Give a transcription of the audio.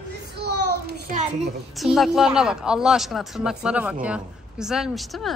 Nasıl olmuş anne? Tırnaklarına bak. Allah aşkına tırnaklara bak ya. Güzelmiş değil mi?